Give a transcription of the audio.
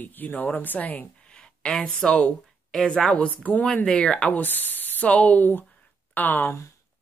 You know what I'm saying? And so as I was going there, I was so